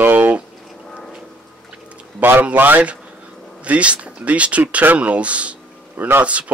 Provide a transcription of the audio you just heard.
So bottom line, these two terminals were not supposed.